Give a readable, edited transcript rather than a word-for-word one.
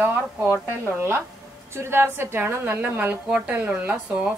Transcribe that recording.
Pure കോട്ടണിലുള്ള churidar സെറ്റാണ്. നല്ല മൽക്കോട്ടണിലുള്ള soft.